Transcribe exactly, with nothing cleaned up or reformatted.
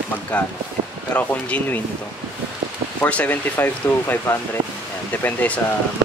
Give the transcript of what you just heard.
Magkano. Ayan. Pero kung genuine ito, four seventy-five to five hundred. Ayan, depende sa